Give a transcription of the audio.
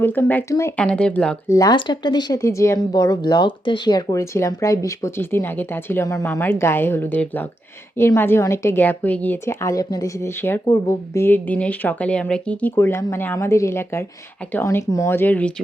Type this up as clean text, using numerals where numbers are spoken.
Welcome back to my another blog. Last আপনাদের সাথে যে আমি বড় ব্লগটা শেয়ার করেছিলাম প্রায় 20-25 দিন আগে, তা ছিল আমার মামার গায়ে হলুদের ব্লগ। এর মাঝে অনেকটা গ্যাপ হয়ে গিয়েছে। আজ আপনাদের সাথে শেয়ার করব বিয়ের দিনের সকালে আমরা কি কি করলাম, মানে আমাদের এলাকার একটা অনেক মজার।